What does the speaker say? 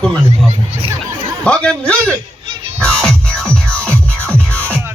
ఉందండి బాబు. Okay, music.